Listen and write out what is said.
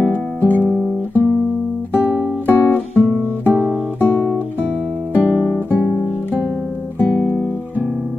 (no speech)